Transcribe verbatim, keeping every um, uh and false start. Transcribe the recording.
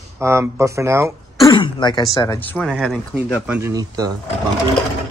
Um, but for now, like I said, I just went ahead and cleaned up underneath the, the bumper.